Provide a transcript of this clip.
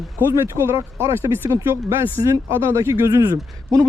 Kozmetik olarak araçta bir sıkıntı yok. Ben sizin Adana'daki gözünüzüm. Bunu bu